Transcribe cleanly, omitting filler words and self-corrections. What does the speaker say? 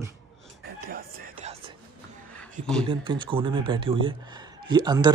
एहतियात से, एहतियात से। ये गोल्डन फिंच कोने में बैठी हुई है, ये अंदर।